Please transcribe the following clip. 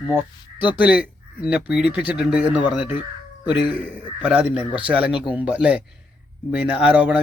മൊത്തത്തിൽ എന്നെ പീഡിപ്പിച്ചിട്ടുണ്ട് എന്ന് പറഞ്ഞിട്ട് ഒരു പരാതി ഉണ്ടായിരുന്നു കുറച്ച് കാലങ്ങൾക്ക് മുമ്പ് അല്ലേ? പിന്നെ ആരോപണ.